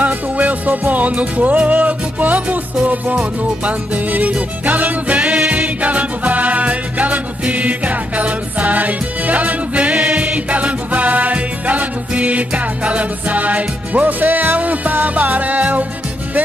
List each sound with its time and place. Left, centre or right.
0.0 s music: right